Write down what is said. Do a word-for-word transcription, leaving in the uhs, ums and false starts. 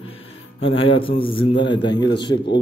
Hani hayatınızı zindan eden ya da sürekli